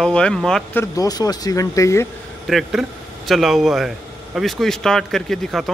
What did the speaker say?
हुआ है, मात्र 280 घंटे ये ट्रैक्टर चला हुआ है। अब इसको स्टार्ट करके दिखाता हूँ।